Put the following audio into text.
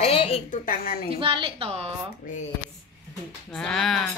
Itu tangane. Dibalik toh. Wis. Nah.